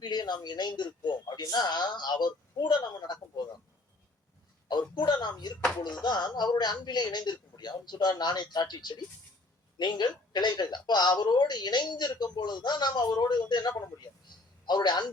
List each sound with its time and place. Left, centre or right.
0.0 s a man's voice: left
1.4 s a man's voice: left
4.7 s a man's voice: left